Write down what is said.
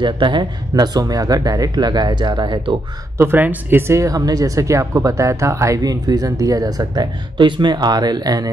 जाता है नसों में अगर डायरेक्ट लगाया जा रहा है तो। फ्रेंड्स, इसे हमने जैसा कि आपको बताया था आईवी इन्फ्यूज़न दिया जा सकता है, तो इसमें RL, NS।